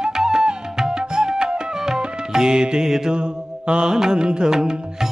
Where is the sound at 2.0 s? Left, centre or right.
Right.